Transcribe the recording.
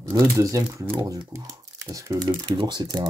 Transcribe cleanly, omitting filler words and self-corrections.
Le deuxième plus lourd du coup, parce que le plus lourd c'était un